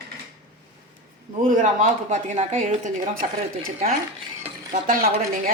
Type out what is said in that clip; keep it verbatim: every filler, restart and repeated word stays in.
நூறு கிராம் மாவுக்கு பார்த்தீங்கன்னாக்கா எழுபத்தஞ்சி கிராம் சர்க்கரை எடுத்து வச்சுருக்கேன். பத்தலைனா கூட நீங்கள்.